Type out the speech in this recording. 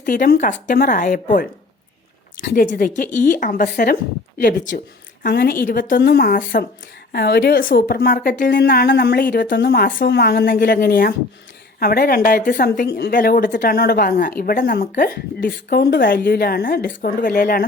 സ്ഥിരം കസ്റ്റമർ ആയപ്പോൾ രജിതയ്ക്ക് ഈ അവസരം ലഭിച്ചു. അങ്ങനെ 21 മാസം ഒരു സൂപ്പർ മാർക്കറ്റിൽ നിന്നാണ് നമ്മൾ 21 മാസവും വാങ്ങുന്നെങ്കിൽ എങ്ങനെയാണ്? അവിടെ 2000 സംതിങ് വില കൊടുത്തിട്ടാണ് അവിടെ വാങ്ങുക. ഇവിടെ നമുക്ക് ഡിസ്കൗണ്ട് വാല്യൂവിലാണ്, ഡിസ്കൗണ്ട് വിലയിലാണ്.